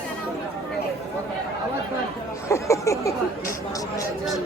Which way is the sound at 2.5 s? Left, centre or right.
Centre.